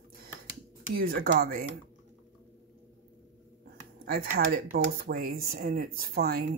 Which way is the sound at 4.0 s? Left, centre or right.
Right.